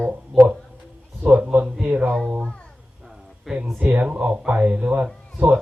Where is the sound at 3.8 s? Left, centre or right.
Right.